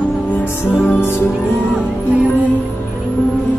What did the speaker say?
Yang sesunyi ini.